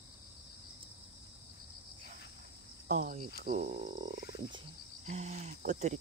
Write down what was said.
어이구, 이제 꽃들이.